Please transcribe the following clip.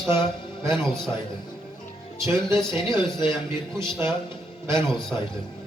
Da ben olsaydım. Çölde seni özleyen bir kuş da ben olsaydım.